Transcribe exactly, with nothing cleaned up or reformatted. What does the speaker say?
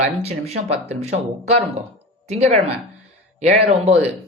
அஞ்சு நிமிஷம் பத்து நிமிஷம் உட்காருங்கோ. திங்கக்கிழமை ஏழரை ஒம்பது.